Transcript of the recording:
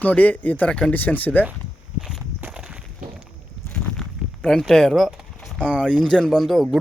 ನೋಡಿ, ಈ ಥರ ಕಂಡೀಷನ್ಸ್ ಇದೆ. Front tyre, engine ಬಂದು ಗುಡ್.